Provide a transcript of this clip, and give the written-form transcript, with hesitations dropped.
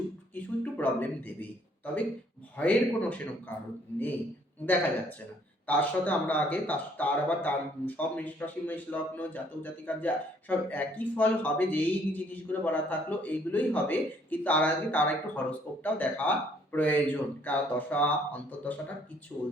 কিছু একটু প্রবলেম দেবেই, তবে ভয়ের কোনো সেরকম কারণ নেই, দেখা যাচ্ছে না। তার সাথে আমরা আগে তার আবার তার সব মেষ রাশি মেষ লগ্ন জাতক জাতিকার যা সব একই ফল হবে, যেই জিনিসগুলো বলা থাকলো এইগুলোই হবে, কিন্তু তার আগে তার একটু হরোস্কোপটাও দেখা প্রয়োজন, তার দশা অন্তর্দশাটা কি চলছে।